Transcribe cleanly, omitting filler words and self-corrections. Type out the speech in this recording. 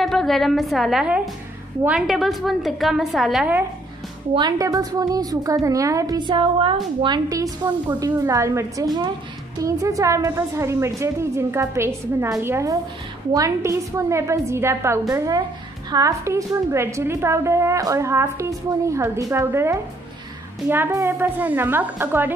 मेरे पास गरम मसाला है, 1 टेबलस्पून टिक्का मसाला है, 1 टेबलस्पून ही सूखा धनिया है पिसा हुआ, 1 टीस्पून कुटी हुई लाल मिर्चें हैं, 3 से 4 मेरे पास हरी मिर्चें थी जिनका पेस्ट बना लिया है, 1 टीस्पून मेरे पास ज़ीरा पाउडर है, half teaspoon red chilli powder है और हाफ टी स्पून ही हल्दी पाउडर है। यहाँ पे मेरे पास है नमक, अकॉर्डिंग।